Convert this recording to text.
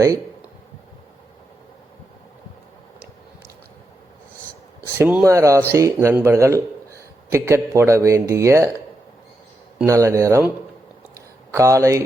சிம்ம ராசி நண்பர்கள் டிக்கெட் போட வேண்டிய நல்ல நேரம் காலை.